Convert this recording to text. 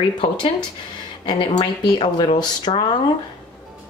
Potent, and it might be a little strong.